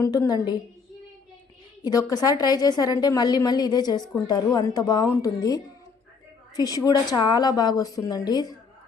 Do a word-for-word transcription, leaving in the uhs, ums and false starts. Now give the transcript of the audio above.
ఉంటుందండి. ఇది ఒక్కసారి ట్రై చేశారంటే మళ్ళీ మళ్ళీ ఇదే చేసుకుంటారు, అంత బాగుంటుంది. ఫిష్ కూడా చాలా బాగా వస్తుందండి.